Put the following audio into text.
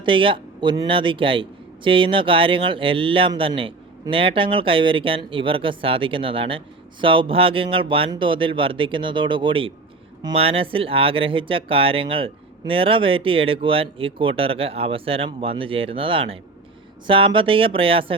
ഉന്നതിക്കായി ചെയ്യുന്ന കാര്യങ്ങൾ എല്ലാം തന്നെ നേട്ടങ്ങൾ കൈവരിക്കാൻ ഇവർക്ക് സാധിക്കുന്നതാണ്. സൗഭാഗ്യങ്ങൾ വൻതോതിൽ വർദ്ധിക്കുന്നതോടുകൂടി മനസ്സിൽ ആഗ്രഹിച്ച കാര്യങ്ങൾ നിറവേറ്റിയെടുക്കുവാൻ ഇക്കൂട്ടർക്ക് അവസരം വന്നു ചേരുന്നതാണ്. സാമ്പത്തിക പ്രയാസങ്ങൾ.